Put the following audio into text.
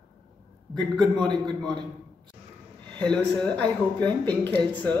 Good morning, good morning. Hello, sir. I hope you're in pink health, sir.